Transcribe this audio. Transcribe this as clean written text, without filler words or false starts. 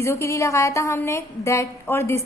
चीज़ों के लिए लगाया था हमने, दैट और दिस।